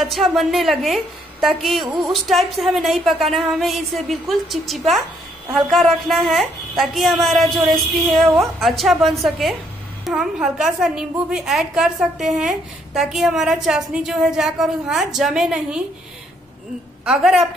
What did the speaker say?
अच्छा बनने लगे, ताकि उस टाइप से हमें नहीं पकाना है, हमें इसे बिल्कुल चिपचिपा हल्का रखना है ताकि हमारा जो रेसिपी है वो अच्छा बन सके। हम हल्का सा नींबू भी ऐड कर सकते हैं ताकि हमारा चाशनी जो है जाकर वहाँ जमे नहीं। अगर आपके